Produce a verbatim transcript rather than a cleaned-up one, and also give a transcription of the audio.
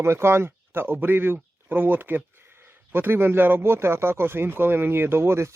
Замикань та обривів проводки. Потрібен для роботи, а також інколи мені доводиться.